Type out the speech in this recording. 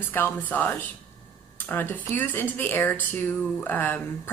Scalp massage. Diffuse into the air to